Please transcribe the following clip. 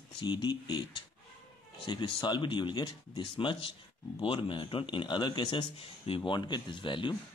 3d8. So if you solve it, you will get this much Bohr magneton. In other cases, we won't get this value.